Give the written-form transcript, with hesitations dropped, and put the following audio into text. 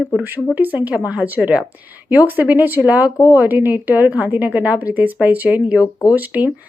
પુરુષો મોટી સંખ્યામાં હાજર રહ્યા. યોગ શિબિરને જિલ્લા કોઓર્ડિનેટર ગાંધીનગરના પ્રિતેશભાઈ જૈન, યોગ કોચ ટીમ.